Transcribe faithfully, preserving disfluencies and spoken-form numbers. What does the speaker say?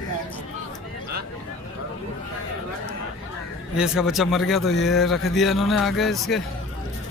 ये इसका बच्चा मर गया तो ये रख दिया इन्होंने आगे इसके।